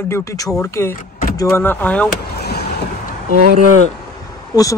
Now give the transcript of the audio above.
Duty छोड़ के जो है ना आया हूँ और उस।